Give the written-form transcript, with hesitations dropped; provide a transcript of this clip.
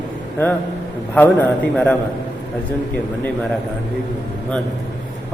હા, ભાવના હતી મારામાં. અર્જુન કે મને મારા ગાંડીવનું અભિમાન હતું.